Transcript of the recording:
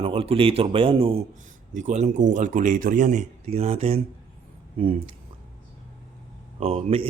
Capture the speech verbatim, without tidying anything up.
Ano, calculator ba yan? O, hindi ko alam kung calculator yan eh. Tingnan natin. Hmm. Oh, may.